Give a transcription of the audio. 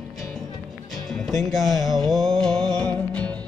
I think I war.